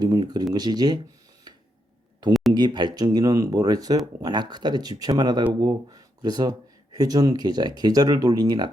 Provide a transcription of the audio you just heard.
그림을 그린 것이지. 동기 발전기는 뭐라 했어요? 워낙 크다래 집채만 하다고. 그래서 회전 계자를 돌리니.